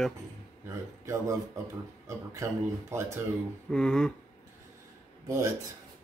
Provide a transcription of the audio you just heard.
You know, gotta love Upper Cumberland Plateau. Mm-hmm. But